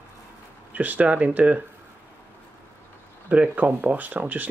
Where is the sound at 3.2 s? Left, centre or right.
Centre.